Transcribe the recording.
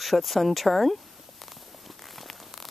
Schutzhund turn.